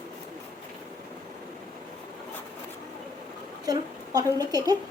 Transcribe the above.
চলুন পটলগুলো কেটে।